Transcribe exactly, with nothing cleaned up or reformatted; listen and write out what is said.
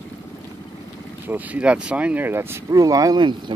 So see that sign there? That's Sproul Island. The